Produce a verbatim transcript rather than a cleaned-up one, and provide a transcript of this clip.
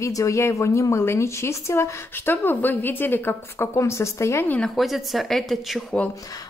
Видео я его не мыла, не чистила, чтобы вы видели, как, в каком состоянии находится этот чехол.